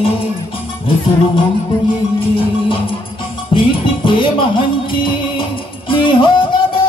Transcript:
ಹೆಸರು ಉಂಟು ಇಲ್ಲಿ, ಪ್ರೀತಿ ಪ್ರೇಮ ಹಂಚಿ ನೀ ಹೋಗಬೇಡ.